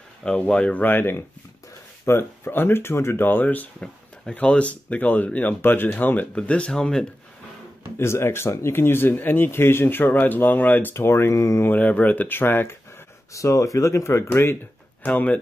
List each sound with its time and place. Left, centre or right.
0.4 s speech: centre
0.8 s speech: left
3.8 s speech: centre
8.0 s speech: left
11.0 s speech: left
11.7 s speech: left
13.3 s speech: left
14.3 s speech: left
15.0 s speech: left